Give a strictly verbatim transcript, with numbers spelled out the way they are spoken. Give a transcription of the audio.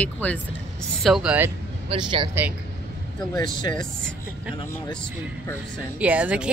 Cake was so good. What does Jer think? Delicious. And I'm not a sweet person. Yeah, the cake.